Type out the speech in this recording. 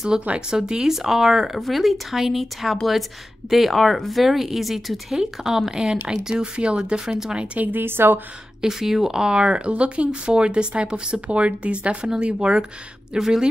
Look like. So these are really tiny tablets. They are very easy to take, and I do feel a difference when I take these. So if you are looking for this type of support, these definitely work really,